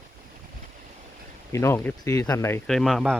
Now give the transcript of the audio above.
พี่น้อง FC ท่านไหนเคยมาบ้าง